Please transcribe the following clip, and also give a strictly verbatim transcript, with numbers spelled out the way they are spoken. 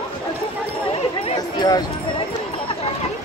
Christian.